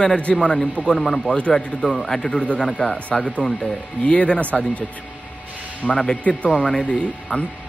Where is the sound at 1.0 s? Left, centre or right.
Centre.